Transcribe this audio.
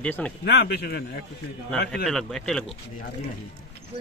দিয়েছে নাকি? না, বেশি না, এক পিস। না, একটাই লাগবে, একটাই লাগবে।